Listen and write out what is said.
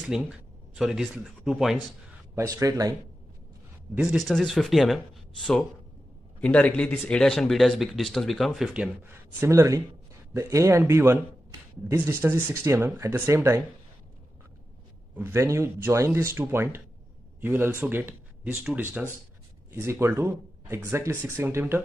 Link, sorry, these 2 points by straight line. This distance is 50 mm. So indirectly this A dash and B dash distance become 50 mm. Similarly, the A and B1, this distance is 60 mm. At the same time, when you join these 2 points, you will also get these two distance is equal to exactly 6 cm.